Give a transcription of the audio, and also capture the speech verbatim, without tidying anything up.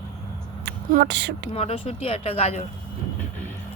মটরশুঁটি। মটরশুঁটি আর একটা গাজর।